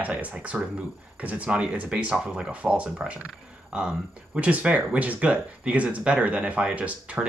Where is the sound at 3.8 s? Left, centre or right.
Right.